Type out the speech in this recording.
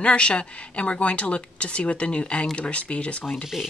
Inertia, and we're going to look to see what the new angular speed is going to be.